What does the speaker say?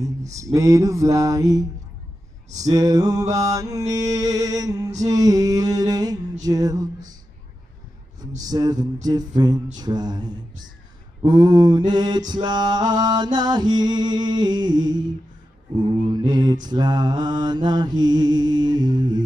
Made of light, seven angels from seven different tribes. Unetlanahi, Unetlanahi.